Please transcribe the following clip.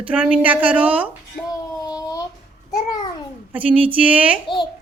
ત્રણ મીંડા કરો. બે, ત્રણ. પછી નીચે. એક.